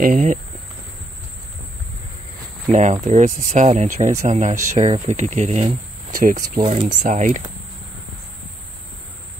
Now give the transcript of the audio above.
In it. Now, there is a side entrance. I'm not sure if we could get in to explore inside.